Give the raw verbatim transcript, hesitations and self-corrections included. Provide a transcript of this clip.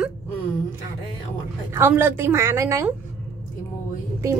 អឺអត់ទេអ៊ំអត់ភ័យ អ៊ំលើកទីម៉ានហើយហ្នឹង? ទីមួយ ទី